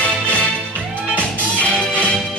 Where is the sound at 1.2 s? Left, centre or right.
Left.